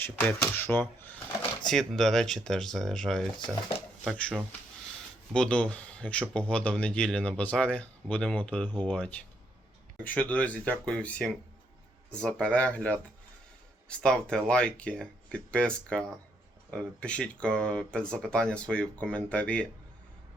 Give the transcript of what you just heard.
Чіпити що. Ці, до речі, теж заряджаються. Так що буду, якщо погода в неділі на базарі, будемо торгувати. Так що, друзі, дякую всім за перегляд. Ставте лайки, підписка, пишіть запитання свої в коментарі.